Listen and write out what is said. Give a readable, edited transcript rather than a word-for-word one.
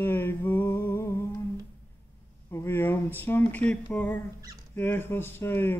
Uviom Tzom Kippur Yechosei.